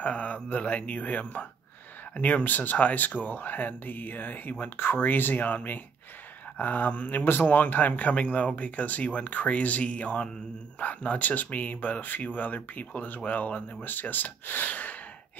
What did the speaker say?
that I knew him. I knew him since high school, and he went crazy on me. It was a long time coming, though, because he went crazy on not just me, but a few other people as well, and it was just...